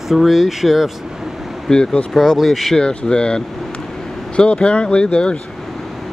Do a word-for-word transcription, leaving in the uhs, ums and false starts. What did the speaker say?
Three sheriff's vehicles, probably a sheriff's van. So apparently there's